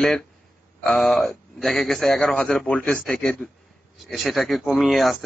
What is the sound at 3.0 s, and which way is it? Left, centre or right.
Speech, centre.